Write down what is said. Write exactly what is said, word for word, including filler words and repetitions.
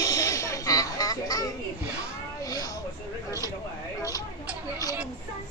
全民一起嗨！你好，我是 Rick 谢东伟。